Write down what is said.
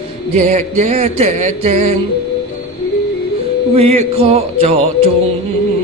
แยกแยะแจกแจง วิเคราะห์เจาะจง